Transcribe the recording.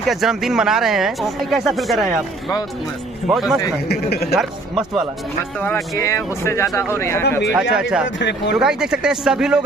का जन्मदिन मना रहे हैं, कैसा फील कर रहे हैं आप? बहुत मस्त, बहुत मस्त, घर मस्त वाला, मस्त वाला किए हैं, उससे ज्यादा और यहाँ। अच्छा, तो गाइस देख सकते हैं सभी लोग।